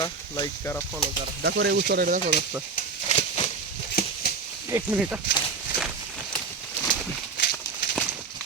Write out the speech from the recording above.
Like करा, follow करा. दाखव रे ऊस तोडायला, दाखव रस्ता. एक मिनिट.